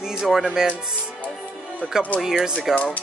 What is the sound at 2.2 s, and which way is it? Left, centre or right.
Music, centre.